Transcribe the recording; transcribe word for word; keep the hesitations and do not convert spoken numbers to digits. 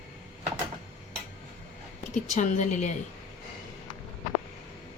किती छान झालेली आहे.